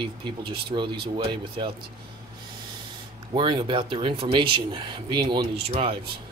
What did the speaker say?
People just throw these away without worrying about their information being on these drives.